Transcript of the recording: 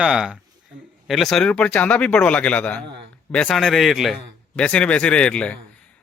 હા, એટલે શરીર ઉપર ચાંદા બી પડવા લાગેલા હતા. હા. બેસાણે રહી એટલે, બેસીને બેસી રહી એટલે. હા.